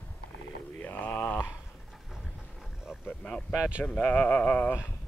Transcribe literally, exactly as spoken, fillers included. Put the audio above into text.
Here we are, up at Mount Bachelor.